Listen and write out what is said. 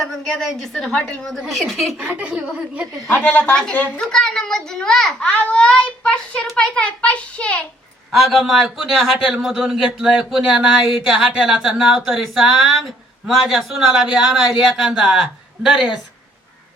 घेता जिसून हॉटेलमधून घेते. हॉटेलात असते. दुकानामधून व. अगं, 500 रुपयाचा आहे, 500. अगं माय, कुण्या हॉटेलमधून घेतलंय, कुण्या नाही, त्या हॉटेलाचं नाव तरी सांग. माझ्या सुनाला बी आणायला एखादा ड्रेस.